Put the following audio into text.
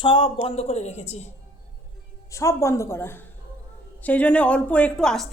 সব বন্ধ করে রেখেছি, সব বন্ধ করা, সেই জন্যে অল্প একটু আস্তে।